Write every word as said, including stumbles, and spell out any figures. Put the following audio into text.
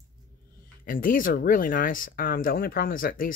And these are really nice. Um, the only problem is that these